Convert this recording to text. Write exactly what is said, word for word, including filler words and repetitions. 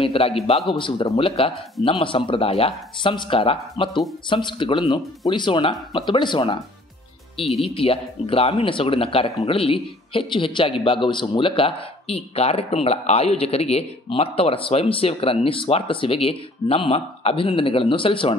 ಸಮೇತರಾಗಿ ಭಾಗವಹಿಸುವುದರ ಮೂಲಕ ನಮ್ಮ ಸಂಪ್ರದಾಯ, ಸಂಸ್ಕಾರ ಮತ್ತು ಸಂಸ್ಕೃತಿಗಳನ್ನು ಉಳಿಸೋಣ ಮತ್ತು ಬೆಳೆಸೋಣ. ಈ ರೀತಿಯ ಗ್ರಾಮೀಣ ಸೊಗಡಿನ ಕಾರ್ಯಕ್ರಮಗಳಲ್ಲಿ ಹೆಚ್ಚು ಹೆಚ್ಚಾಗಿ ಭಾಗವಹಿಸುವ ಮೂಲಕ ಈ ಕಾರ್ಯಕ್ರಮಗಳ ಆಯೋಜಕರಿಗೆ ಮತ್ತವರ ಸ್ವಯಂ ಸೇವಕರ ನಿಸ್ವಾರ್ಥ ಸೇವೆಗೆ ನಮ್ಮ ಅಭಿನಂದನೆಗಳನ್ನು ಸಲ್ಲಿಸೋಣ.